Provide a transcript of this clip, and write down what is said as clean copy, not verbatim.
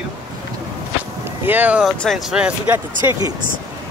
Yeah, Titans fans, we got the tickets.